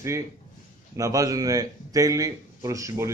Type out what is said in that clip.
Να βάζουν τέλη προς τους συμπολίτες.